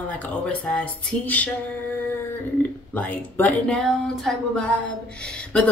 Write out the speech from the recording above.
Like an oversized t-shirt, like button down type of vibe. But the